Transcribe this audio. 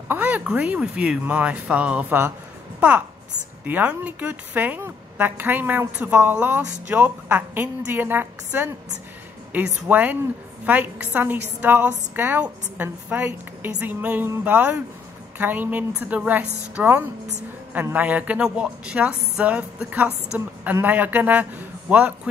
I agree with you, my father, but the only good thing that came out of our last job at Indian Accent is when fake Sunny Star Scout and fake Izzy Moonbow came into the restaurant, and they are going to watch us serve the customer, and they are going to work